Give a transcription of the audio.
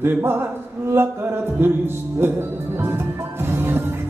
Demás la cara triste.